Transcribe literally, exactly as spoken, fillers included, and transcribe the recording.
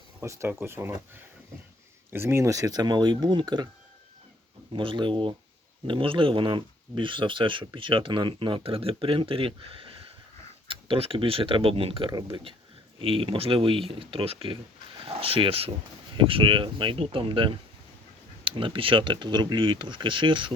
Ось так ось воно. З мінусів це малий бункер. Можливо, неможливо, вона більш за все, що печатана на три D принтері. Трошки більше треба бункер робити. І, можливо, її трошки ширшу. Якщо я знайду там, де напечатати, то зроблю її трошки ширшу.